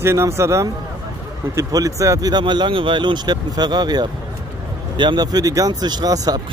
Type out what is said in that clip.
Hier in Amsterdam und die Polizei hat wieder mal Langeweile und schleppt einen Ferrari ab. Die haben dafür die ganze Straße abgesperrt.